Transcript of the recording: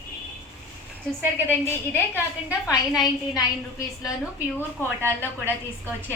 చూసారు కదండి. ఇదే కాకుండా 599 రూపీస్లోను ప్యూర్ కోటాల్లో కూడా తీసుకోవచ్చు.